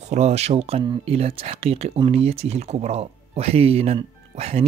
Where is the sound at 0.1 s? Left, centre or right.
Right.